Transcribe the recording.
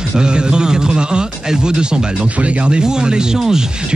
De 81, elle vaut 200 balles. Donc il faut la garder. Ou on l'échange. Tu